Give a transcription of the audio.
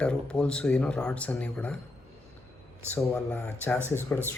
Poles, rods అన్నీ కూడా. So వాళ్ళ చాసిస్ కూడా.